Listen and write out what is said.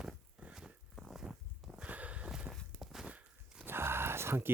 자, 산길.